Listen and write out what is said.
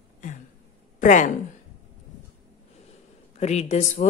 M. Pram. Read this word.